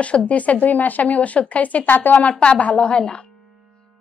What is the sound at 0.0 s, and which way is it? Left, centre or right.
A woman's voice, left.